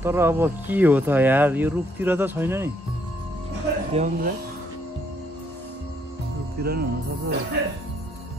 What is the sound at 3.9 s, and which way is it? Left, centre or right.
Speech, right.